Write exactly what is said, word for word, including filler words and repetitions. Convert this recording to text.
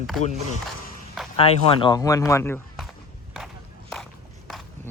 ปูนบ่นี่ อายฮ้อนออกฮ้วนๆอยู่